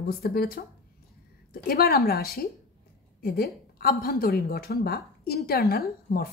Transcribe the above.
বুঝতে পেরেছ? তো এবার আমরা আসি এদের আভ্যন্তরীণ গঠন বা ইন্টারনাল।